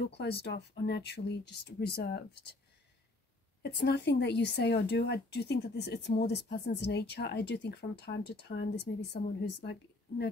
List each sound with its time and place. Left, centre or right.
0.0 s a woman's voice: left
3.6 s a woman's voice: left